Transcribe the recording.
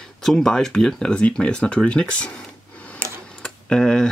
Zum Beispiel, ja, da sieht man jetzt natürlich nichts.